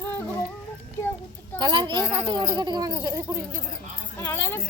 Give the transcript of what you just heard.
நல்லா இருக்கு. ஏ, காட்டுங்க, காட்டுங்க, காட்டுங்க, வாங்க. இது குடு, இங்கே குடு. நல்லா.